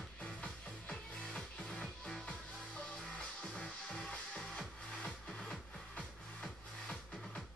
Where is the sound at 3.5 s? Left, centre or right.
Centre.